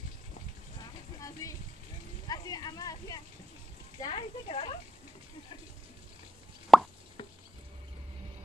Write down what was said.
Así, así, ama, así. ¿Ya? ¿Ahí se quedaron?